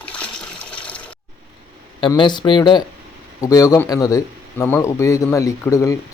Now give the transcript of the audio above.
MA സ്പ്രേയുടെ ഉപയോഗം എന്നത് നമ്മൾ ഉപയോഗിക്കുന്ന ലിക്വിഡുകൾ.